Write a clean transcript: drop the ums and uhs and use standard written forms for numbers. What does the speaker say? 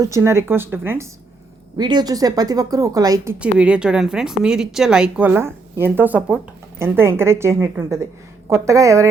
చిన్న request friends, video చూసే ప్రతి ఒక్కరూ ఒక లైక్ ఇచ్చి వీడియో చూడండి ఫ్రెండ్స్. మీరు ఇచ్చే లైక్ వల్ల ఎంతో సపోర్ట్, ఎంతో ఎంకరేజ్ చేసినట్టు ఉంటుంది. కొత్తగా ఎవరైనా